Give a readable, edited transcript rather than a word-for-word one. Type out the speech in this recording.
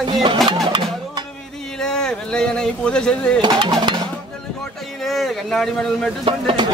கரூர் வீதியிலே வெள்ளையனை பூஜை செய்து கோட்டையிலே கண்ணாடி மடல் மெட்டு கொண்டு.